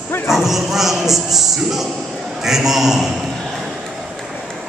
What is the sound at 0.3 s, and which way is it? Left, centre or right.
A man's voice, centre.